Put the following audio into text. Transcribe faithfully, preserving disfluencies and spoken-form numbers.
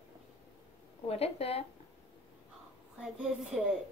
What is it? What is it?